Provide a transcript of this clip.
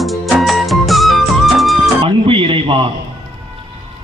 அன்பு இறைவா.